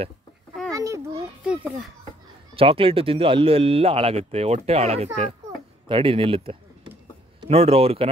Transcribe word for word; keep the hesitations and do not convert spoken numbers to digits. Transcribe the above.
Chocolate ತಿಂದರೆ ಹಲ್ಲು ಎಲ್ಲ ಹಾಳಾಗುತ್ತೆ, ಹೊಟ್ಟೆ ಹಾಳಾಗುತ್ತೆ, ತಡಿ ನಿಲ್ಲುತ್ತೆ. ನೋಡ್ರು ಅವ್ರು ಕನ್ನಡ.